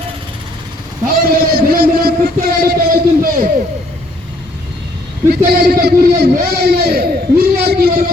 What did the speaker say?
அவர்களை தினம் தினம் பிச்சை எடுக்க வைக்கின்றோம். பிச்சை எடுக்கக்கூடிய வேலையை உருவாக்கி.